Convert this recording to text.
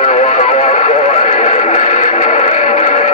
One more.